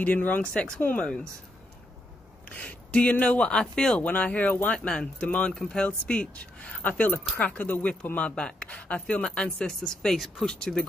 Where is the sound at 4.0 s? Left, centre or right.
Left.